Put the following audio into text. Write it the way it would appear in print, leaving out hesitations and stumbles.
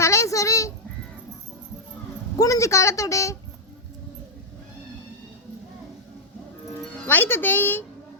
தலையை சொறி, குனிஞ்சு களத்தோடு, வயிற்று தேய்.